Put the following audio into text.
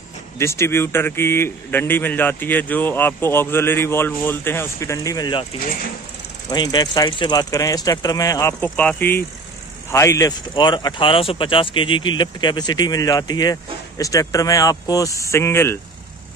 Distributor की डंडी मिल जाती है, जो आपको ऑक्सिलरी वॉल्व बोलते हैं उसकी डंडी मिल जाती है। वहीं बैक साइड से बात करें, इस ट्रैक्टर में आपको काफ़ी हाई लिफ्ट और 1850 kg की लिफ्ट कैपेसिटी मिल जाती है। इस ट्रैक्टर में आपको सिंगल